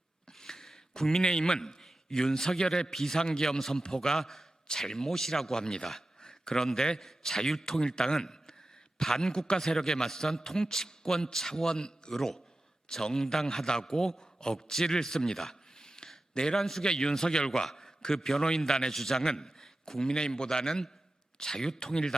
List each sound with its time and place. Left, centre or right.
0.3 s a man's voice: centre
3.6 s a man's voice: centre
12.1 s a man's voice: centre